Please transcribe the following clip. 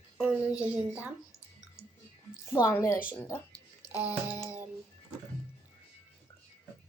Onun yüzünden. Bu anlıyor şimdi.